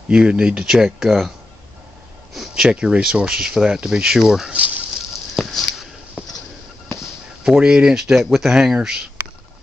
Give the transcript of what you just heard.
You would need to check your resources for that to be sure. 48-inch deck with the hangers.